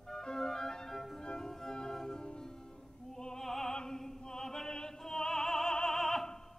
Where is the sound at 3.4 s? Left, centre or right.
Centre.